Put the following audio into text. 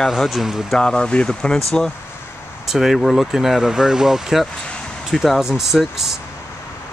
Hudgens with Dodd RV of the Peninsula. Today we're looking at a very well kept 2006